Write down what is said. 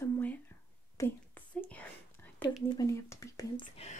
Somewhere fancy. It doesn't even have to be fancy.